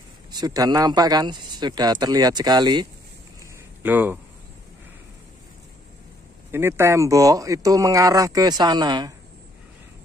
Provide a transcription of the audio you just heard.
Sudah nampak kan? Sudah terlihat sekali. Loh. Ini tembok itu mengarah ke sana.